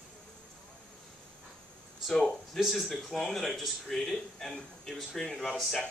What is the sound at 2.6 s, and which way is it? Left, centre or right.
Speech, centre.